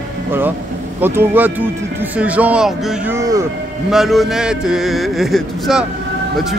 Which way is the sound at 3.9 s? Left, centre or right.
Centre.